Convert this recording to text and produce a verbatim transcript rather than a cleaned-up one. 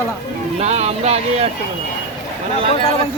না, আমরা আগেই আসতে পারলাম, মানে।